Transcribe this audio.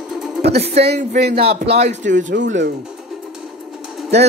But the same thing that applies to is Hulu. There's